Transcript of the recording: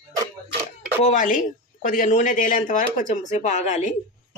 పోవాలి. కొద్దిగా నూనె తేలేంత వరకు కొంచెం సేపు ఆగాలి.